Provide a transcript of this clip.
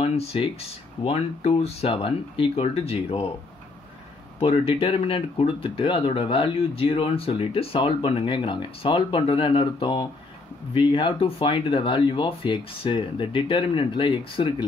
1 6 1 2 7 equal to 0. இப்போ ஒரு determinant கொடுத்துட்டு அதோட வேல்யூ ஜீரோன்னு சொல்லிட்டு சால்வ் பண்ணுங்கிறாங்க. சால்வ் பண்ணுறது என்ன அர்த்தம்? We have to find the value of x. இந்த டிட்டர்மினண்ட்டில் எக்ஸ் இருக்கு.